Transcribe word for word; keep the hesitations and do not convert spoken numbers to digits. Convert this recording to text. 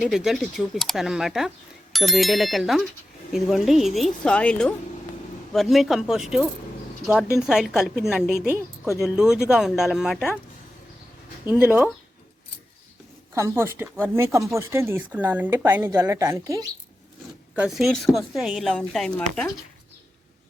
Result చూపిస్తానన్నమాట. ఇక వీడియోలోకి వెళ్దాం. ఇదిగోండి, ఇది soil vermi compost garden soil కలిపిందండి. ఇది కొంచెం లూజుగా ఉండాలన్నమాట. ఇందులో కంపోస్ట్, వర్మీ కంపోస్టే తీసుకున్నానండి పైన జల్లటానికి. ఇక సీడ్స్కి వస్తే ఇలా ఉంటాయన్నమాట.